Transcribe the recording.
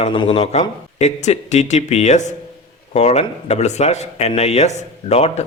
നമുക്ക് നോക്കാം. https://nis.